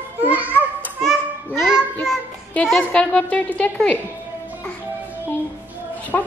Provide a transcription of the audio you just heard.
You just gotta go up there to decorate. Come on.